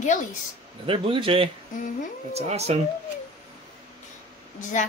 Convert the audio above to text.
Gillies. Another Blue Jay. Mm-hmm. That's awesome. Zach.